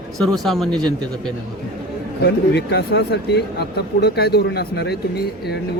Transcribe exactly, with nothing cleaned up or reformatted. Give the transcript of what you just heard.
सर्वसामान्य जनतेचा पॅनल होता. पण विकासासाठी आता पुढं काय धोरण असणार आहे? तुम्ही अ, निवड-